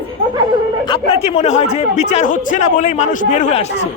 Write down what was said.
আপনার কি মনে হয় যে বিচার হচ্ছে না বলেই মানুষ বের হয়ে আসছে?